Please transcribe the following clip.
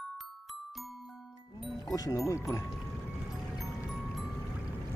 꽃이 너무 이쁘네.